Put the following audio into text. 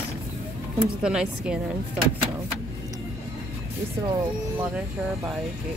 Comes with a nice scanner and stuff, so. This little monitor by